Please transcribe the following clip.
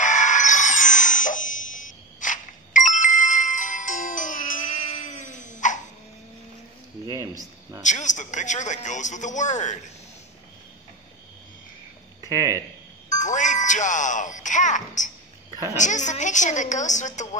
Games. Choose the picture that goes with the word. Cat. Great job. Cat. Cat. Choose the picture that goes with the word.